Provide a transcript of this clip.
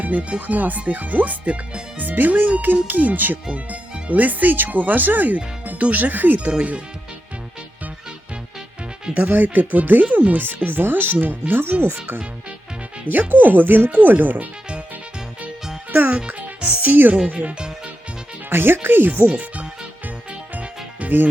Пухнастий хвостик з біленьким кінчиком. Лисичку вважають дуже хитрою. Давайте подивимось уважно на вовка. Якого він кольору? Так, сірого. А який вовк? Він